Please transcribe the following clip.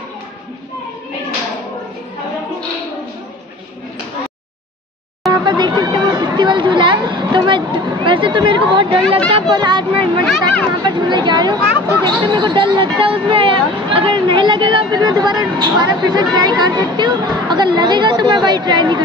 यहाँ पर देख सकते हो वो किश्ती वाला झूला है। तो मैं वैसे तो मेरे को बहुत डर लगता है, पर आज मैं हिम्मत जुटा के वहाँ पर झूलने जा रही हूँ। तो देखते मेरे को डर लगता है उसमें, अगर नहीं लगेगा फिर मैं दोबारा फिर से ट्राई कर सकती हूँ, अगर लगेगा तो मैं भाई ट्राई नहीं कर।